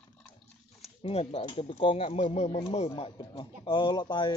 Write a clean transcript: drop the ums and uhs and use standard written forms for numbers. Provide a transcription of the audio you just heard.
Ngă ƀă čŭp kâo ngă mơ, mơ, mơ, mơ, mă čŭp. Lŏ tai.